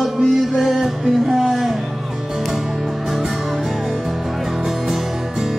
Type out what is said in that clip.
We left behind.